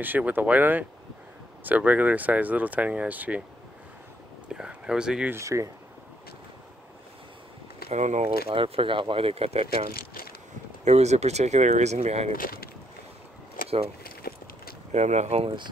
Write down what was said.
Shit with the white on it. It's a regular size little tiny ass tree. Yeah, that was a huge tree. I don't know, I forgot why they cut that down. There was a particular reason behind it. So, yeah, I'm not homeless.